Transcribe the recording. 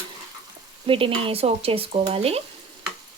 వీటిని సోక్ చేసుకోవాలి.